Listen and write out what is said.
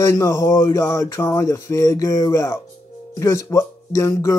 My heart out trying to figure out just what them girls.